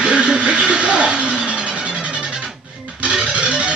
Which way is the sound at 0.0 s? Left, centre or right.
Right.